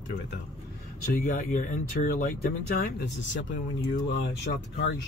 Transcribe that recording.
Through it though. So you got your interior light dimming time. This is simply when you shut off the car, you